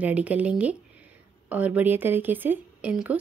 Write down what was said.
Ready कर लेंगे और बढ़िया तरीके से इनको।